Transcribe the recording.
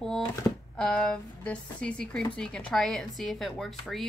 Of this CC cream so you can try it and see if it works for you.